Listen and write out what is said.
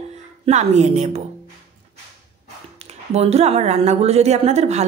নামিয়ে নেব। বন্ধুরা, আমার রান্নাগুলো যদি আপনাদের ভালো